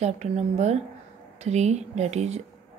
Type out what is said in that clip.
Chapter number 3, that is.